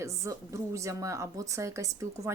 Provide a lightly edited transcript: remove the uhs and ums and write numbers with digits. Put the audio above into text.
З друзями, або це якесь спілкування.